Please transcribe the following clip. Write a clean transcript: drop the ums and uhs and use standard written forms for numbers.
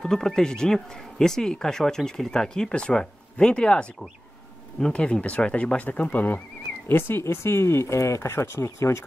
Tudo protegidinho. Esse caixote onde que ele tá aqui, pessoal? Vem, Triásico! Não quer vir, pessoal, tá debaixo da campânula. Esse caixotinho aqui onde que